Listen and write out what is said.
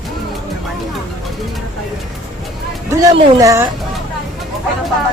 Doon na muna.